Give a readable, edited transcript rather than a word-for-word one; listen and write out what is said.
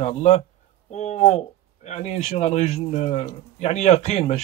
الله. U yeɛni neccin ɣarneɣ ijjen, yeɛni yaqin, maci.